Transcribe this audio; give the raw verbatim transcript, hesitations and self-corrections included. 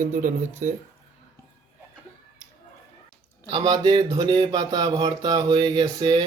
কিন্তু উঠানো হচ্ছে। আমাদের ধনে পাতা ভর্তা হয়ে গেছে।